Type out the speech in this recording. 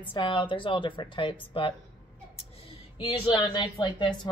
Style. There's all different types, but usually on nights like this